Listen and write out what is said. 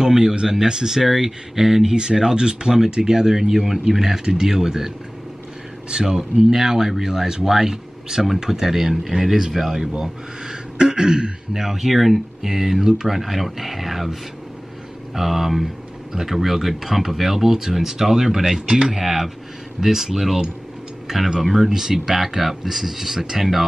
Told me it was unnecessary, and he said, I'll just plumb it together and you won't even have to deal with it. So now I realize why someone put that in, and it is valuable. Now here in Luperon, I don't have like a real good pump available to install there, but I do have this little kind of emergency backup. This is just a $10.